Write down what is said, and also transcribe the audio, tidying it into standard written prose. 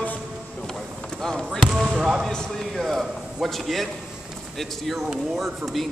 Free throws are obviously what you get. It's your reward for being